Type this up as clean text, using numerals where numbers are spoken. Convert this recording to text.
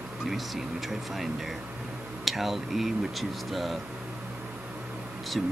Let me see, let me try to find there. Cal E, which is the